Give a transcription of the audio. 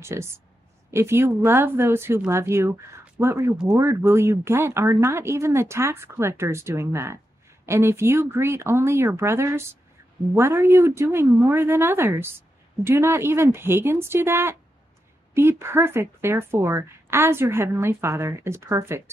If you love those who love you, what reward will you get? Are not even the tax collectors doing that? And if you greet only your brothers, what are you doing more than others? Do not even pagans do that? Be perfect, therefore, as your heavenly Father is perfect.